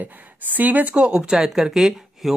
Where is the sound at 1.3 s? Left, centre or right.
Centre.